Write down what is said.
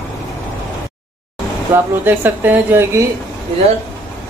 तो आप लोग देख सकते हैं जो है कि इधर।